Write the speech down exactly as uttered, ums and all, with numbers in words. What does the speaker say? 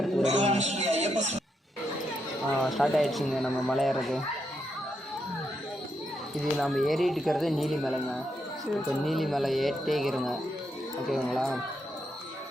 ரெடிங்க. Start ஆகிடுச்சுங்க நம்ம மலை ஏறுறது. இது நம்ம ஏறிட்டு இருக்கிறது நீலி மலைங்க. இப்போ நீலி மலை ஏறிட்டே இருக்கிறோங்க, ஓகேங்களா?